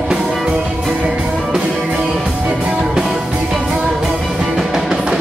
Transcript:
Keep your heart beating.